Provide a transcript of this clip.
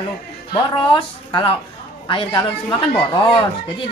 Boros, kalau air galon semua kan boros. Jadi.